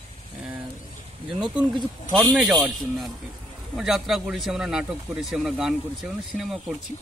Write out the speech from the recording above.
যে নতুন কিছু ফর্মে যাওয়ার জন্য আর কি। আমরা যাত্রা করেছি, আমরা নাটক করেছি, আমরা গান করেছি, আমরা সিনেমা করছি।